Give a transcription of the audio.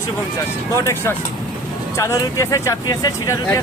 150, বট 180। চানা রুটি আছে, চাপটি আছে, ছিটা রুটি।